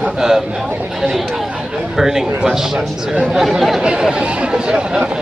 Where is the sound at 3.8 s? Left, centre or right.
Centre.